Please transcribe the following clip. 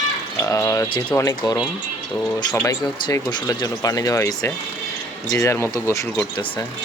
যেহেতু অনেক গরম, তো সবাইকে হচ্ছে গোসলের জন্য পানি দেওয়া হয়েছে, যে যার মতো গোসল করতেছে।